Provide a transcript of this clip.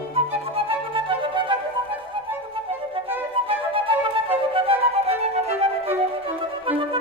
(no speech)